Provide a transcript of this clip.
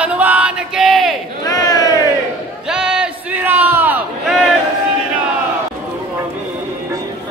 Hanuman के जय श्रीराम. जय श्रीराम.